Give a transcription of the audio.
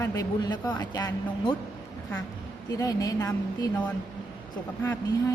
านใบบุญแล้วก็อาจารย์นงนุชค่ะที่ได้แนะนำที่นอนสุขภาพนี้ให้